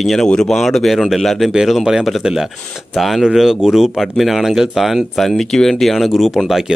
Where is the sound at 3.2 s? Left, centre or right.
Centre.